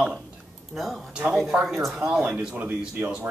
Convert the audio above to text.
Holland. No. Tunnel Park near Holland is one of these deals where.